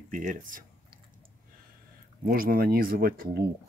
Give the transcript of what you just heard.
Перец. Можно нанизывать лук.